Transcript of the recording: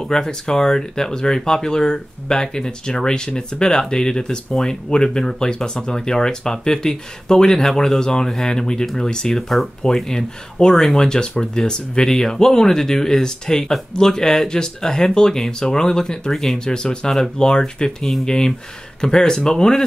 Graphics card that was very popular back in its generation. It's a bit outdated at this point, would have been replaced by something like the RX 550, but we didn't have one of those on hand and we didn't really see the point in ordering one just for this video. What we wanted to do is take a look at just a handful of games. So we're only looking at 3 games here, so it's not a large 15 game comparison, but we wanted to